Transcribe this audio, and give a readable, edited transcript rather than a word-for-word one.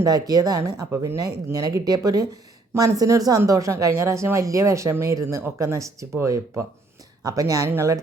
ഉണ്ടാക്കിയതാണ്. അപ്പോൾ പിന്നെ ഇങ്ങനെ കിട്ടിയപ്പോൾ ഒരു മനസ്സിനൊരു സന്തോഷം. കഴിഞ്ഞ പ്രാവശ്യം വലിയ വിഷമമായിരുന്നു ഒക്കെ നശിച്ച് പോയപ്പോൾ. അപ്പം ഞാൻ നിങ്ങളുടെ